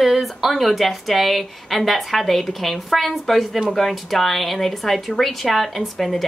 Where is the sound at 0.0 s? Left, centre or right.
Centre.